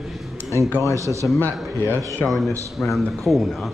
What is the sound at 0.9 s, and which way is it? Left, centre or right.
Speech, right.